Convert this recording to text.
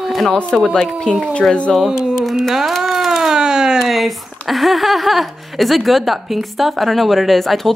And also with like pink drizzle. Oh, nice. Is it good, that pink stuff? I don't know what it is. I told